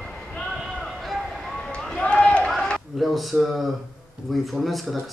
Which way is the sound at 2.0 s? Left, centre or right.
Centre.